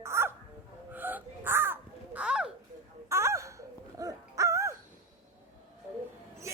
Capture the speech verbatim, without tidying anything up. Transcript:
Ah! Ah! Ah! Ah!